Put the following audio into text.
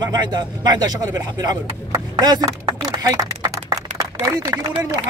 ما عندها شغله بالعمل، لازم يكون حي. دايرين تجيبوا لنا.